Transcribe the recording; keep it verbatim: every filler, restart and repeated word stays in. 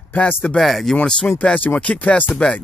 Past the bag. You wanna swing past, you wanna kick past the bag.